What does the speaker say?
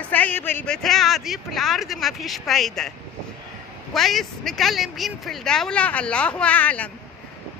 سايب البتاعة دي في الأرض مفيش فايدة. كويس، نكلم مين في الدولة؟ الله أعلم.